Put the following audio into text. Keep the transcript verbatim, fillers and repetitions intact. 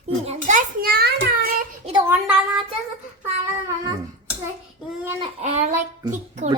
Guys, ഞാനാണ് ഇത് ഉണ്ടാക്കുന്ന സാധനം ഇങ്ങനെ ഇളക്കി.